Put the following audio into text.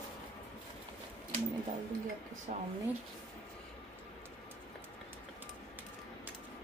मैं निकाल दूँगी आपके सामने।